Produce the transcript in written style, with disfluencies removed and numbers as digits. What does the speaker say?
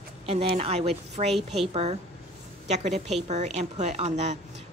And then I would fray paper, decorative paper, and put on the